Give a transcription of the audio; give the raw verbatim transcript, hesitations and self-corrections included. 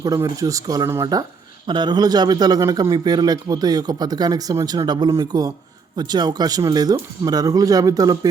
కూడా మీరు చూసుకోవాలన్నమాట. మరి అర్హుల జాబితాలో కనుక మీ పేరు లేకపోతే ఈ యొక్క పథకానికి సంబంధించిన డబ్బులు మీకు వచ్చే అవకాశం లేదు. మరి అర్హుల జాబితాలో పేరు.